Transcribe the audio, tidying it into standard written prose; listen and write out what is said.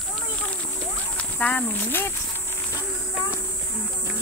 엄마 이건 뭐야? 나뭇잎.